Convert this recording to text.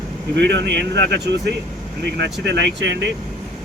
ఈ వీడియోని ఎండ్ దాకా చూసి మీకు నచ్చితే లైక్ చేయండి.